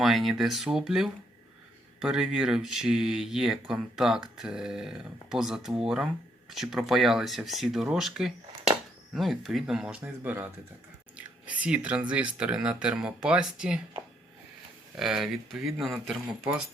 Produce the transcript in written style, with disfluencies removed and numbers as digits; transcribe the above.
Немає ніде соплів. Перевірив, чи є контакт по затворам, чи пропаялися всі дорожки. Ну, відповідно, можна і збирати так. Всі транзистори на термопасті. Відповідно, на термопасту.